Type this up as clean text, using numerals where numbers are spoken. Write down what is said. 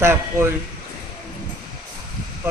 કોઈ.